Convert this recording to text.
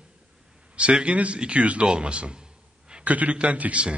Sevginiz ikiyüzlü olmasın. Kötülükten tiksinin.